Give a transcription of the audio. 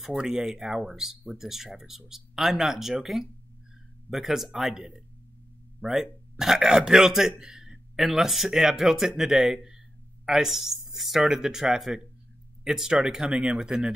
48 hours with this traffic source. I'm not joking because I did it, right? I built it in a day. I started the traffic. It started coming in within a